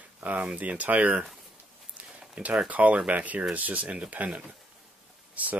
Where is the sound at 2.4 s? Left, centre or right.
Right.